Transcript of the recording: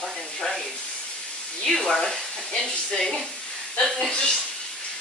Fucking trades. You are interesting. That's an interesting.